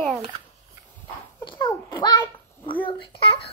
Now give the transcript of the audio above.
It's a white room.